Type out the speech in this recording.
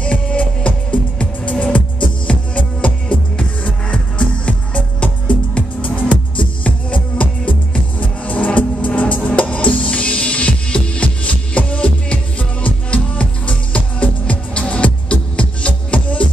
(no speech)